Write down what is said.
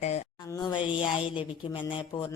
അങ്ങുവഴിയായി ലഭിക്കുമെന്ന് പൂർണ്ണ.